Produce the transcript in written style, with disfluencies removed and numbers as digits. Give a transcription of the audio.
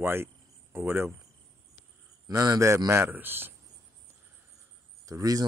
White or whatever. None of that matters. The reason